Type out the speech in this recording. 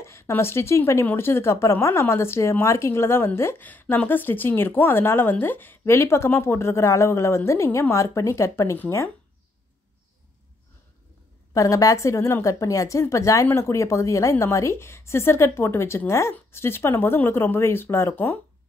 நம்ம ஸ்டிச்சிங் பண்ணி முடிச்சதுக்கப்புறமா நம்ம அந்த மார்க்கிங்கில் தான் வந்து நமக்கு ஸ்டிச்சிங் இருக்கும். அதனால் வந்து வெளிப்பக்கமாக போட்டிருக்கிற அளவுகளை வந்து நீங்கள் மார்க் பண்ணி கட் பண்ணிக்கோங்க. பாருங்கள், பேக் சைடு வந்து நம்ம கட் பண்ணியாச்சு. இப்போ ஜாயின் பண்ணக்கூடிய பகுதியெல்லாம் இந்த மாதிரி சிசர் கட் போட்டு வச்சுக்கோங்க. ஸ்டிச் பண்ணும்போது உங்களுக்கு ரொம்பவே யூஸ்ஃபுல்லாக இருக்கும்.